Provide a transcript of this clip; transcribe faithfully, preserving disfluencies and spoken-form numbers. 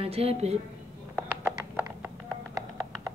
I tap it,